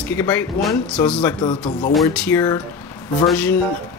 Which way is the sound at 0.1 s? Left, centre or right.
Centre.